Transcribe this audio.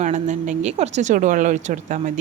വേണമെന്നുണ്ടെങ്കിൽ കുറച്ച് ചൂടുവെള്ളം ഒഴിച്ചു കൊടുത്താൽ മതി.